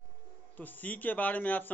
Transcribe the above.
तो सी के बारे में आप।